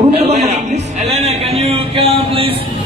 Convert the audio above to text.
Marunong ka ba mag-English? Elena, can you come please?